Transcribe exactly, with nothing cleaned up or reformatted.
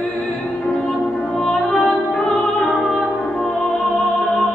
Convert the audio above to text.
(no speech)